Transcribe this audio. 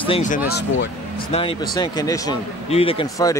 Things in this sport. It's 90% conditioning. You either can fight.